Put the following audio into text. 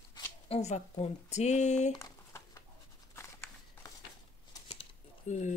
On va compter.